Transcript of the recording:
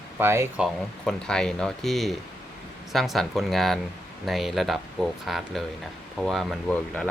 ไปของคนไทยเนาะที่ สร้างสรรค์ผลงานในระดับ world class เลยนะ เพราะว่ามัน world อยู่แล้ว